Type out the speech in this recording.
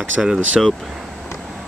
Backside of the soap.